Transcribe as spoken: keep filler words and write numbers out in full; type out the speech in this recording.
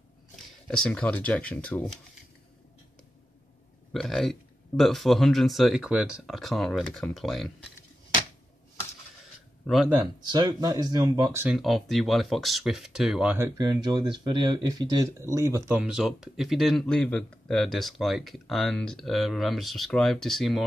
A SIM card ejection tool. But hey, but for a hundred and thirty quid, I can't really complain. Right then, so that is the unboxing of the Wileyfox Swift two. I hope you enjoyed this video. If you did, leave a thumbs up. If you didn't, leave a, a dislike, and uh, remember to subscribe to see more.